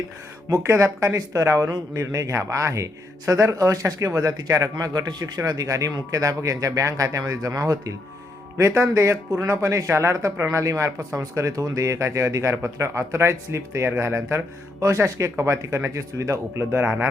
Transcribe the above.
मुख्याध्यापकांनी स्तरावरून निर्णय घ्यावा आहे. सदर अशासकीय वजातीच्या रकमा गट शिक्षण अधिकारी, मुख्याध्यापक यांच्या बँक खात्यामध्ये जमा होतील. वेतन देयक पूर्णपणे शालार्थ प्रणालीमार्फत संस्करित होऊन देयकाचे अधिकारपत्र, ऑथराईज स्लिप तयार झाल्यानंतर अशासकीय कपाती करण्याची सुविधा उपलब्ध राहणार.